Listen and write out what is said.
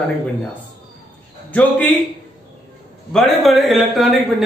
विन्यास, जो कि बड़े बड़े इलेक्ट्रॉनिक विन्यास।